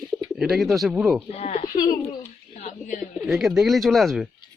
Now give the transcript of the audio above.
এটা কি তো সে বুড়ো? হ্যাঁ। একে দেখলেই চলে আসবে।